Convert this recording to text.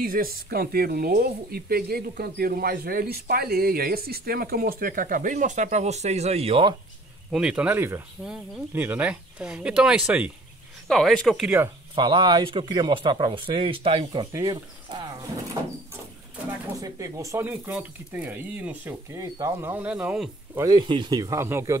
Fiz esse canteiro novo e peguei do canteiro mais velho e espalhei. É esse sistema que eu mostrei, que acabei de mostrar pra vocês aí, ó. Bonita, né, Lívia? Uhum. Linda, né? Então é isso aí. Então, é isso que eu queria falar, é isso que eu queria mostrar pra vocês. Tá aí o canteiro. Ah, será que você pegou só em um canto que tem aí, não sei o que e tal? Não, né não. Olha aí, Lívia, a mão que eu